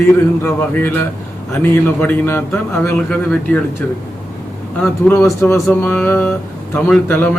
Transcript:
தீருகின்ற வகையில் அணுகினபடியினால் தான் அவர்களுக்கு அது வெற்றி அளிச்சிருக்கு. ஆனால் துரதிர்ஷ்டவசமாக தமிழ் தலைமை.